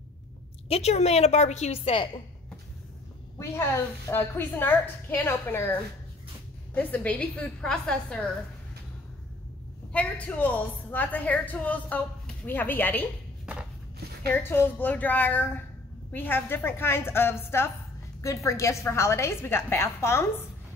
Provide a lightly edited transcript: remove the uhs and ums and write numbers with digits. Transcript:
Get your man a barbecue set. We have a Cuisinart can opener. This is a baby food processor. Hair tools, lots of hair tools. Oh, we have a Yeti. Hair tools, blow dryer. We have different kinds of stuff good for gifts for holidays. We got bath bombs.